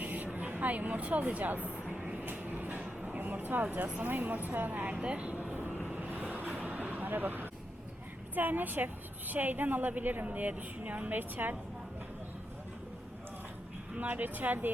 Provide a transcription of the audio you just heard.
Ha, yumurta alacağız. Yumurta alacağız ama yumurta nerede? Bunlara bakın. Bir tane şef şeyden alabilirim diye düşünüyorum. Reçel. Bunlar reçel diye.